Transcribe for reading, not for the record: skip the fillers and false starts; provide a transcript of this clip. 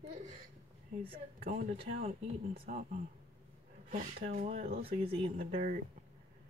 He's going to town eating something. I can't tell what. It looks like he's eating the dirt.